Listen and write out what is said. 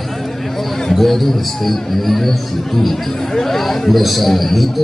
Golden State Major Futurity, Los Alamitos.